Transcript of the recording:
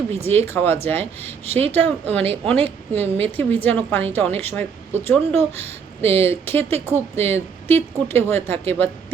ভিজিয়ে খাওয়া যায়, সেইটা মানে অনেক মেথি ভিজানো পানিটা অনেক সময় প্রচণ্ড খেতে খুব তিতকুটে হয়ে থাকে বা।